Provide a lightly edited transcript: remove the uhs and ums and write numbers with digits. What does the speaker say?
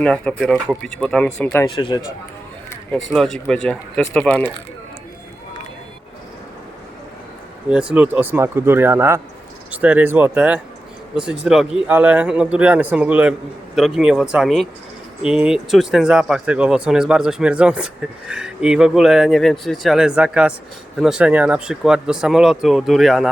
Chinach dopiero kupić, bo tam są tańsze rzeczy. Więc lodzik będzie testowany. Jest lód o smaku duriana. 4 zł. Dosyć drogi, ale no duriany są w ogóle drogimi owocami. I czuć ten zapach tego owocu, on jest bardzo śmierdzący. I w ogóle nie wiem, czy wiecie, ale zakaz wnoszenia na przykład do samolotu duriana.